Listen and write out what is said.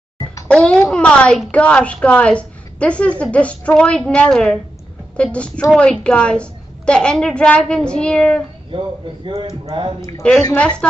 Oh my gosh, guys. This is the destroyed Nether. The destroyed, guys. The Ender Dragon's here. Yo, if you're in Raleigh. There's messed